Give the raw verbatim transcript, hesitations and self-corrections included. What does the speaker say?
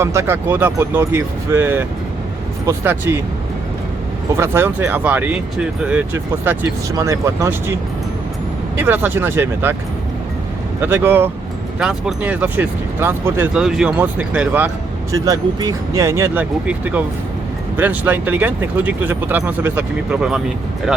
Wam taka kłoda pod nogi w, w postaci powracającej awarii, czy, czy w postaci wstrzymanej płatności i wracacie na ziemię, tak? Dlatego transport nie jest dla wszystkich. Transport jest dla ludzi o mocnych nerwach, czy dla głupich? Nie, nie dla głupich, tylko wręcz dla inteligentnych ludzi, którzy potrafią sobie z takimi problemami radzić.